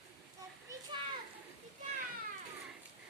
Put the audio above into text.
கத்திரிக்காய், கத்திரிக்காய்.